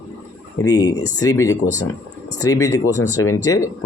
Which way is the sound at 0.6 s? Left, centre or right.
Centre.